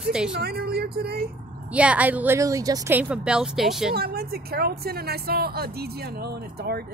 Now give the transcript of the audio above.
Station. 69 earlier today? Yeah, I literally just came from Bell Station. Also, I went to Carrollton and I saw a DGNO and it dark.